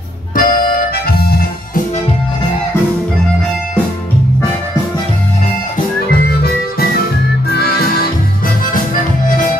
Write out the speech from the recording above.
(no speech)